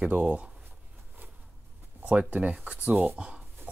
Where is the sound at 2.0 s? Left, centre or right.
Right.